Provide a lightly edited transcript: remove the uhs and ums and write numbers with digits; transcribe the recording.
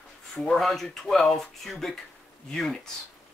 412 cubic units.